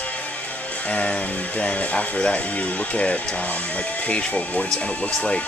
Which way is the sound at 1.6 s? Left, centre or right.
Left.